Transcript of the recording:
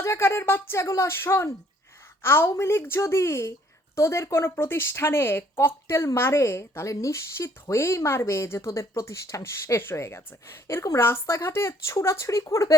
রাজাকারের বাচ্চাগুলো শোন, আওয়ামী লীগ যদি তোদের কোনো প্রতিষ্ঠানে ককটেল মারে তাহলে নিশ্চিত হয়েই মারবে যে তোদের প্রতিষ্ঠান শেষ হয়ে গেছে। এরকম রাস্তাঘাটে ছুড়াছুড়ি করবে।